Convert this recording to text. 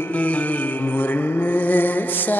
ur nesɛi.